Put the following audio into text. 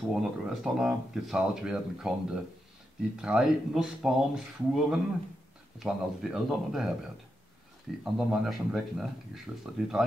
200 US-Dollar gezahlt werden konnte. Die drei Nussbaums fuhren, das waren also die Eltern und der Herbert. Die anderen waren ja schon weg, ne? Die Geschwister. Die drei